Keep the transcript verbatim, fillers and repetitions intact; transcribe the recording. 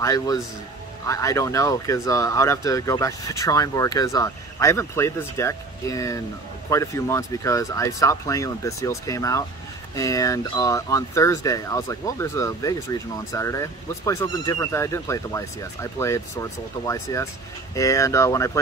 I was, I, I don't know, because uh, I would have to go back to the drawing board, because uh, I haven't played this deck in quite a few months because I stopped playing it when Bystials came out. And uh, on Thursday, I was like, well, there's a Vegas regional on Saturday. Let's play something different that I didn't play at the Y C S. I played Sword Soul at the Y C S. And uh, when I played